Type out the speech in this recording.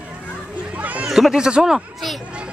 ¿Tú metiste uno? Sí.